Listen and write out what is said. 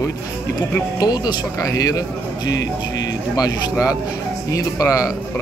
E cumpriu toda a sua carreira do magistrado, indo para